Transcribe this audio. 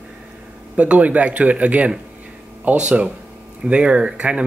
But going back to it again, also, they are kind of